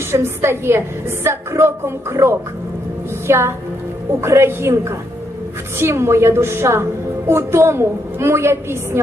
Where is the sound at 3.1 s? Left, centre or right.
Right.